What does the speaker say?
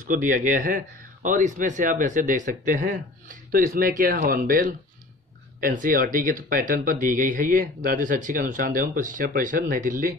उसको दिया गया है। और इसमें से आप ऐसे देख सकते हैं, तो इसमें क्या है, हॉर्नबेल NCERT के पैटर्न पर दी गई है ये, राज्य शैक्षिक अनुसंधान एवं प्रशिक्षण परिषद नई दिल्ली।